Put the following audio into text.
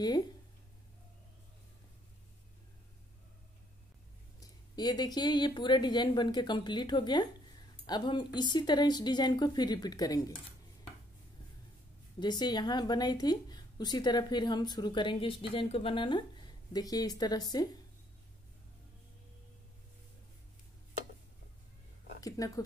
ये देखिए, ये पूरा डिजाइन बनके कंप्लीट हो गया। अब हम इसी तरह इस डिजाइन को फिर रिपीट करेंगे। जैसे यहाँ बनाई थी उसी तरह फिर हम शुरू करेंगे इस डिजाइन को बनाना। देखिए इस तरह से कितना खूब।